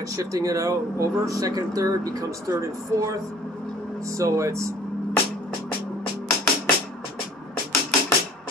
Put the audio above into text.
Shifting it over, second, third becomes third and fourth. So it's.